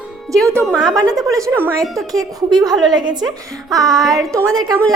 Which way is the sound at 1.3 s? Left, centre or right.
Right.